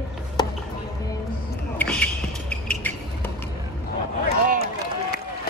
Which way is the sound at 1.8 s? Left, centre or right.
Centre.